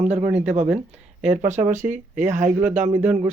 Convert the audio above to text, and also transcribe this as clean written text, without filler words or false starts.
দর করে নিতে পারবেন। এর পাশাপাশি এই হাইগুলোর দাম নির্ধারণ।